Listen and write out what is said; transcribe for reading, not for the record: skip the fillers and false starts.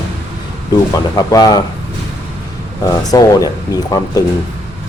ดูก่อนนะครับว่า โซ่เนี่ยมีความตึง